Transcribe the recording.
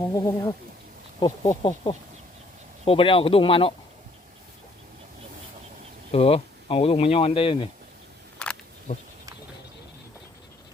โห โอ้โห โอ้ บ่ได้เอากระดุงมาเนาะ เออ เอากระดุงมาย้อนได้นี่